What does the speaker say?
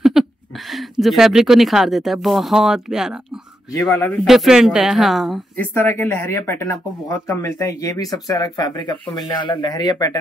जो फैब्रिक को निखार देता है, बहुत प्यारा। ये वाला भी डिफरेंट है। हाँ, इस तरह के लहरिया पैटर्न आपको बहुत कम मिलते हैं। ये भी सबसे अलग फैब्रिक आपको मिलने वाला लहरिया पैटर्न।